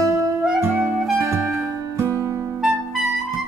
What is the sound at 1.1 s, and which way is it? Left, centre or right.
Music, right.